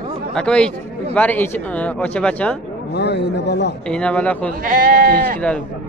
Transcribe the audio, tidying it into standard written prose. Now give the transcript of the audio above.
Aka, bari ocha bacha? Ha, enabala. Enabala echkilar.